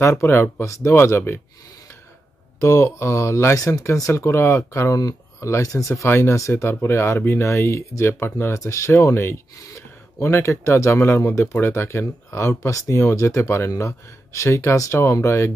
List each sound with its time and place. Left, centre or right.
0.0 s speech: left
2.6 s speech: left